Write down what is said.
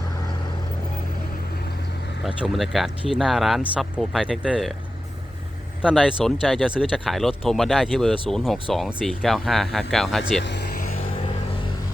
มาชมบรรยากาศที่หน้าร้านซับโพไพแท็กเตอร์ ท่านใดสนใจจะซื้อจะขายรถโทรมาได้ที่เบอร์ 0624955957